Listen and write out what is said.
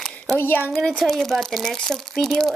Oh yeah, I'm gonna tell you about the next up video.